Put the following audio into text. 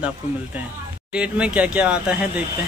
आपको मिलते हैं। डेट में क्या क्या आता है देखते हैं।